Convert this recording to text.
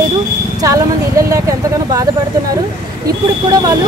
చాలామంది ఇళ్ళ లేక ఎంతగానో బాధపడుతున్నారు. ఇప్పుడు కూడా వాళ్ళు.